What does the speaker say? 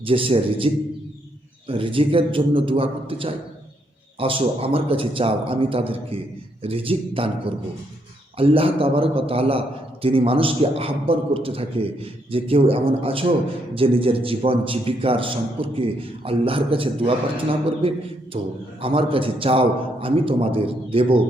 যে সে রিজিকের জন্য দোয়া করতে চায়? আসো আমার কাছে চাও, আমি তাদেরকে রিজিক দান করব। আল্লাহ তাবারক ওয়া তাআলা তিনি মানুষকে আহ্বান করতে থাকে যে কেউ এমন আছো যে নিজের জীবন জীবিকার সম্পর্কে আল্লাহর কাছে দোয়া প্রার্থনা করবে, তো আমার কাছে চাও, আমি তোমাদের দেব।